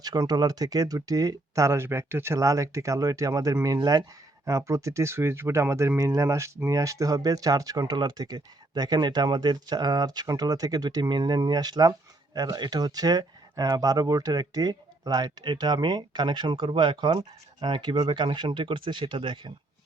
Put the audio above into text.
Controller থেকে দুটি তার আসবে, একটি হচ্ছে লাল, একটি কালো। এটি আমাদের মেইন লাইন। প্রতিটি সুইচ বোর্ডে আমাদের মেইন লাইন নিয়ে আসতে হবে চার্জ কন্ট্রোলার থেকে। দেখেন, এটা আমাদের চার্জ কন্ট্রোলার থেকে দুটি মেইন লাইন নিয়ে আসলাম। আর এটা হচ্ছে 12 ভোল্টের একটি লাইট। এটা আমি কানেকশন করব এখন। কিভাবে কানেকশনটি করছি সেটা দেখেন।